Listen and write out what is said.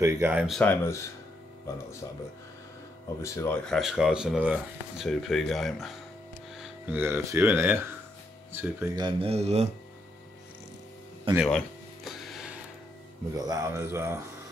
Game, same as, well, not the same, but obviously like Cashcards, another 2p game. I'm gonna get a few in here. 2p game there as well. Anyway, we got that on as well.